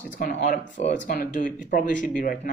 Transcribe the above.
It's gonna do it. It probably should be right now.